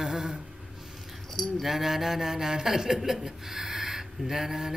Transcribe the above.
Da da da da da da da.